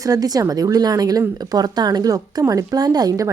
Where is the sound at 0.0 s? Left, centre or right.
Right.